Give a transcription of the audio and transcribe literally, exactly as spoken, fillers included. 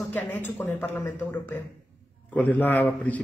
Que han hecho con el Parlamento Europeo. ¿Cuál es la principal?